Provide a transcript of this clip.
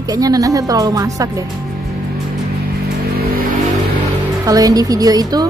Kayaknya nanasnya terlalu masak deh. Kalau yang di video itu